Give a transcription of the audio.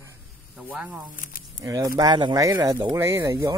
Là quá ngon. Ba lần lấy là đủ lấy là vốn.